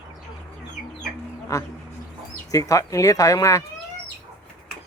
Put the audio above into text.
อ่ะ สิกถอยอิงลิสถอยออกมา